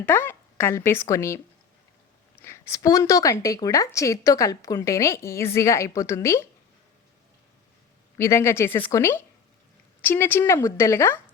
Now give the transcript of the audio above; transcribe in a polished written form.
అంతా కలిపేసుకొని స్పూన్తో కంటే కూడా చేత్తో కలుపుకుంటేనే ఈజీగా అయిపోతుంది. విధంగా చేసేసుకొని చిన్న చిన్న ముద్దలుగా.